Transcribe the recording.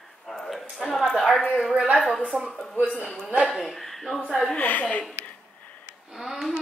Alright. I know I'm about to argue in real life over some with nothing. No whose side you gonna take.